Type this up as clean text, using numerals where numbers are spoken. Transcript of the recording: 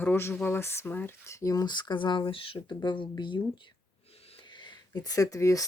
Загрожувала смерть. Йому сказали, що тебе вб'ють. І це твій